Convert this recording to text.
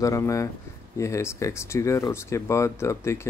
में ये है इसका एक्सटीरियर। और उसके बाद अब देखिए।